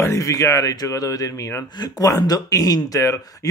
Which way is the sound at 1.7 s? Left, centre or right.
Left.